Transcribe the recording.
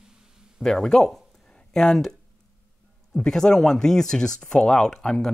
There we go. And because I don't want these to just fall out, I'm going